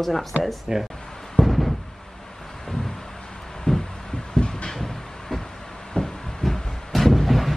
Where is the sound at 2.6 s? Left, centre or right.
Centre.